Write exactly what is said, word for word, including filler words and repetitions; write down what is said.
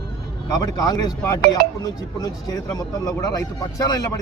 కాబట్టి కాంగ్రెస్ పార్టీ అప్పటి నుంచి ఇప్పటి నుంచి చరిత్ర మొత్తంలో కూడా రైతు పక్షాన నిలబడి.